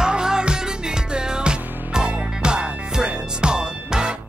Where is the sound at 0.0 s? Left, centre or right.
Centre.